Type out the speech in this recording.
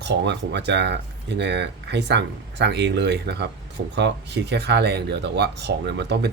ของอ่ะผมอาจจะยังไงให้สั่งเองเลยนะครับ ผมก็คิดแค่ค่าแรงเดียวแต่ว่าของเนี่ยมันต้องเป็น